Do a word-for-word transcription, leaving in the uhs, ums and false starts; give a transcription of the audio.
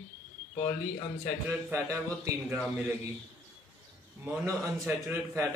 Poly unsaturated fat है वो तीन ग्राम मिलेगी। Mono unsaturated fat.